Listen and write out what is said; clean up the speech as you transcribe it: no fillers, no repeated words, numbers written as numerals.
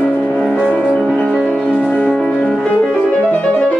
(no speech)